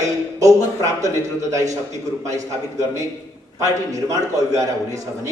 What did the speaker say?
बहुमत प्राप्त नेतृत्वदायी शक्तिको रूपमा स्थापित गर्ने पार्टी निर्माणको अभिभारा हुनेछ भने।